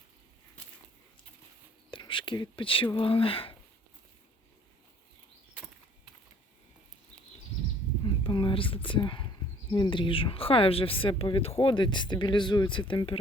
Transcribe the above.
Трошки відпочивали. Померзли, це відріжу. Хай вже все повідходить, стабілізується температура.